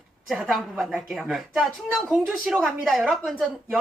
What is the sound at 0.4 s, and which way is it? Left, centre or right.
A man's voice, centre.